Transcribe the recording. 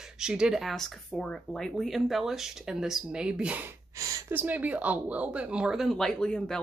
She did ask for lightly embellished, and this may be a little bit more than lightly embellished.